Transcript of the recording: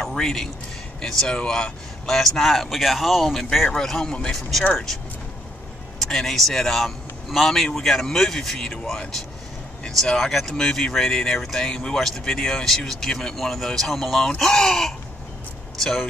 Reading. And so last night we got home, and Barrett rode home with me from church. And he said, Mommy, we got a movie for you to watch. And so I got the movie ready and everything, and we watched the video, and she was giving it one of those Home Alone. So